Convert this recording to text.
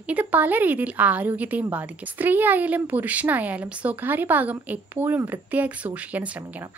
ഇത് പല രീതിയിൽ ആരോഗ്യത്തെയും ബാധിക്കും. സ്ത്രീയായാലും പുരുഷനായാലും സ്വകാര്യ ഭാഗം എപ്പോഴും വൃത്തിയാക്കി സൂക്ഷിക്കാൻ ശ്രമിക്കണം.